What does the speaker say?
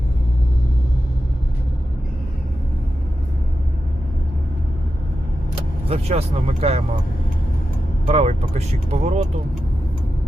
Завчасно вмикаємо правий показчик повороту.